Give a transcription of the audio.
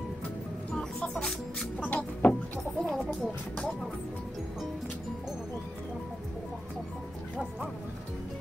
6 8 да, нормально. 3, 1, 2, 3, 4, 5, 6, 7, 8, да?